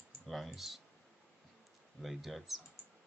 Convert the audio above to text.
lines like that.